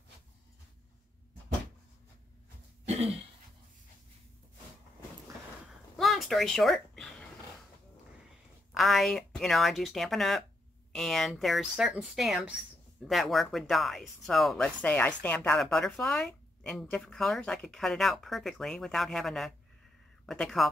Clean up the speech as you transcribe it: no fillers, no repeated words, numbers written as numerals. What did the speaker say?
Long story short, I do Stampin' Up, and there's certain stamps that work with dies. So let's say I stamped out a butterfly in different colors. I could cut it out perfectly without having to, what they call